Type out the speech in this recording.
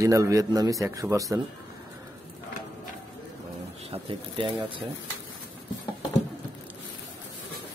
Original ভিয়েতনামিস 100%। সাথে একটি ট্যাং আছে।